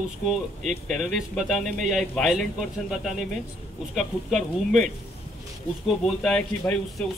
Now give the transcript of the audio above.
उसको एक टेररिस्ट बताने में या एक वायलेंट पर्सन बताने में, उसका खुद का रूममेट उसको बोलता है कि भाई उससे।